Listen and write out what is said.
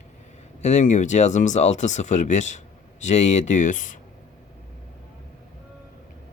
Dediğim gibi cihazımız 601 J700.